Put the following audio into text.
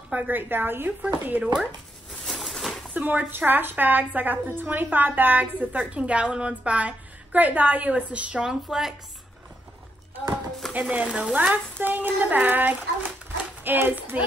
By Great Value for Theodore. Some more trash bags. I got the 25 bags, the 13-gallon ones by Great Value. It's a Strongflex. And then the last thing in the bag is the